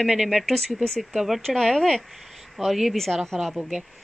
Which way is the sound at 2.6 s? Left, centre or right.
Centre.